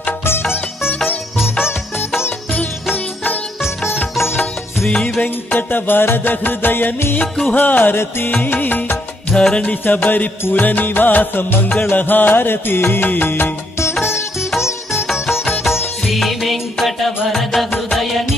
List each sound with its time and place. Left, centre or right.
0.2 s music: left
4.4 s music: centre
5.2 s music: left
9.3 s music: centre
9.8 s music: left
16.2 s music: centre